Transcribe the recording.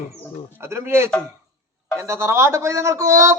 അതിനും വിജയിച്ചു എന്റെ തറവാട്ട് പോയി നിങ്ങൾക്കോ.